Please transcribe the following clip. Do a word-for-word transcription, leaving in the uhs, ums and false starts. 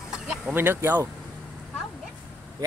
Uống miếng nước vô. Không.